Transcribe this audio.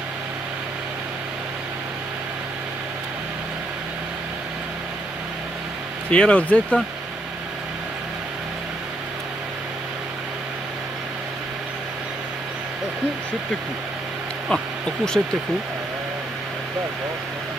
Sierra OZ? OQ7Q. Ah, OQ7Q.